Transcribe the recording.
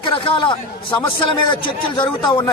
రకాల సమస్యల మీద చర్చలు జరుగుతూ ఉన్నాయి.